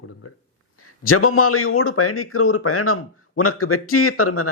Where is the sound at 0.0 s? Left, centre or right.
Left.